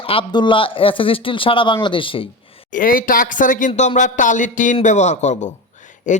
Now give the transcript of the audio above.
Abdullah SS still সারা বাংলাদেশেই। এই টাক্সারে কিন্তু আমরা টালি টিন ব্যবহার করব। এই।